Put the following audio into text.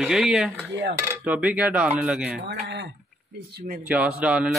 गई है। तो अभी क्या डालने लगे हैं? चास डालने।